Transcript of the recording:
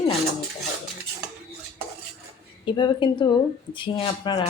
নামিয়ে নিতে হবে। এভাবে কিন্তু ঝিঙে আপনারা।